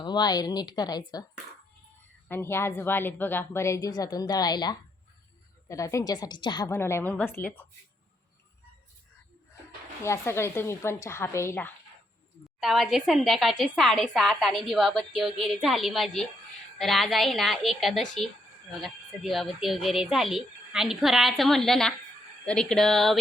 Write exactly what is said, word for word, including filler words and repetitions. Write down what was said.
Wire नीट करायचं. आणि हे आजोबा आलेत बघा बऱ्याच दिवसातून दळायला, तर त्यांच्यासाठी चहा बनवलाय म्हणून बसलेत. या सगळे तुम्ही पण चहा प्यायला. आता वाजले संध्याकाळचे साडेसात आणि दिवाबत्ती वगैरे झाली माझी. तर आज आहे ना एकादशी, बघा कसं दिवाबत्ती वगैरे झाली. आणि फराळाचं म्हणलं ना तर इकडं.